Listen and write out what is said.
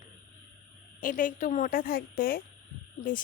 এটা একটু মোটা থাকবে বেশি।